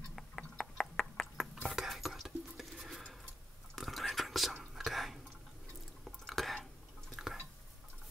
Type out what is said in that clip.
Okay, good. I'm gonna drink some, okay? Okay, okay.